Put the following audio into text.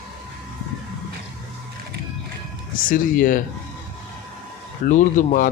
சிறிய லூர்து.